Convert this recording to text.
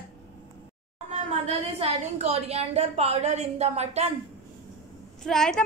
My mother is adding coriander powder in the mutton. Fry the